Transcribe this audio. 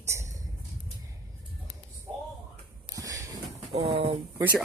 Where's your